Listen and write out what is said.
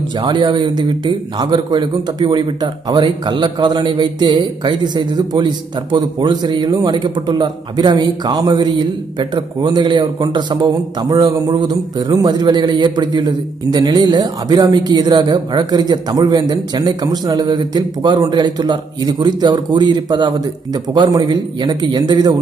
ஜாலியாக இருந்துவிட்டு நாகர்கோயிலுக்கும் தப்பி ஓடிவிட்டார். அவரை கள்ளக்காதலனை வைத்தே கைது செய்தது போலீஸ். தற்போது போலீஸ் சிறையிலும் அடைக்கப்பட்டுள்ளார். அபிராமி காமவெறியில் பெற்ற குழந்தைகளை அவர் கொன்ற சம்பவம் தமிழகம் முழுவதும் பெரும் அதிர்வலைகளை ஏற்படுத்தியுள்ளது. இந்த நிலையில அபிராமிக்கு எதிராக வழக்கறிஞர் தமிழ்வேந்தன் சென்னை கமிஷனர் அலுவலகத்தில் புகார் ஒன்றை அளித்துள்ளார். இது குறித்து அவர் கூறியிருப்பதாவது: இந்த புகார் மனுவில் எனக்கு எந்தவித